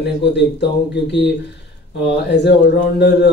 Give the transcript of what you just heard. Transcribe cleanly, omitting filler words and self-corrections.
को देखता हूँ, क्योंकि as a allrounder.